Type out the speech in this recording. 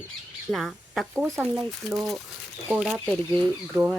ఇలా తక్కువ సన్లైట్లో కూడా పెరిగే గ్రో.